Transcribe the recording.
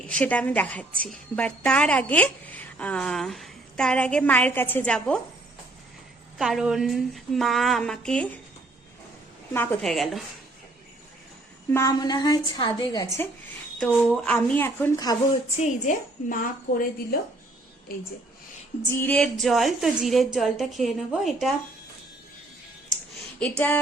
সেটা আমি দেখাচ্ছি। বাট তার আগে মায়ের কাছে যাব, কারণ মা কোথায় গেল? মা মনে হয় ছাদে গেছে। তো আমি এখন খাবো হচ্ছে এই যে মা করে দিল এই যে জিরের জল, তো জিরের জলটা খেয়ে নেবো। এটা এটা।